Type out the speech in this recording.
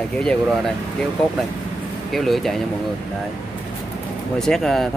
Kéo dây của đây, kéo cốt đây, kéo lửa chạy nha mọi người. Đây. Mọi xét.